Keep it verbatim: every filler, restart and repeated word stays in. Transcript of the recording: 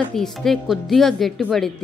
తీస్తే కొద్దిగా గట్టిపడిద్ది.